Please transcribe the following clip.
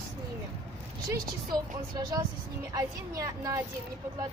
С ними. 6 часов он сражался с ними один на один, не покладая.